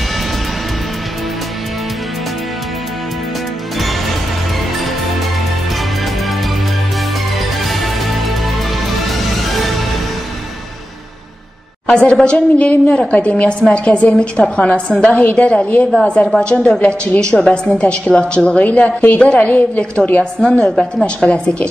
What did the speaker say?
Azərbaycan Milli Elmlər Akademiyası Mərkəzi Elmi Kitabxanasında Heydər Əliyev və Azərbaycan Dövlətçiliyi şöbəsinin təşkilatçılığı ilə Heydər Əliyev lektoriyasının növbəti məşğələsi keçirilib.